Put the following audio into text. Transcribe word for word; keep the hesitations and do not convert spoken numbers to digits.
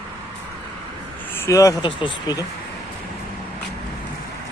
Suyu arkadaşlar süpürdüm.